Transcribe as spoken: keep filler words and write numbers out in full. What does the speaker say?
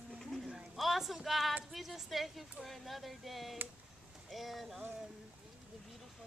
Awesome God, we just thank you for another day and um, the beautiful.